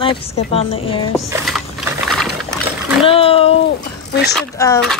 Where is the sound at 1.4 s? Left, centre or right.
Centre.